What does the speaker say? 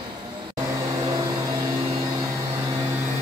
(no speech)